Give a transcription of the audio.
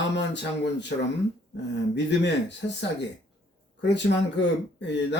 나아만 장군처럼 믿음의 새싹이, 그렇지만 그